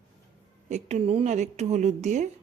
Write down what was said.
একটু নুন আর একটু হলুদ দিয়ে।